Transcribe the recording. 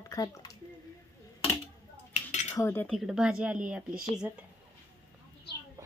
खात हो द्या. तिकडं भाजी आली आहे आपली शिजत.